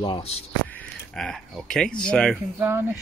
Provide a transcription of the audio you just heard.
Last. Okay, so you can varnish.